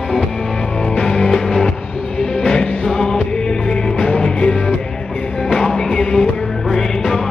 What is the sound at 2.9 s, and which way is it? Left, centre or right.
Music, left.